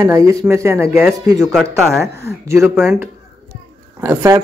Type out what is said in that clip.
ना, इसमें से है ना गैस फी जो कटता है 0.5।